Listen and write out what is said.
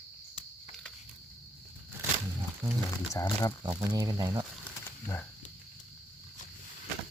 ดอกหนึ่ง ดอกที่สามครับ ดอกมันใหญ่เป็นไหนเนาะ นะ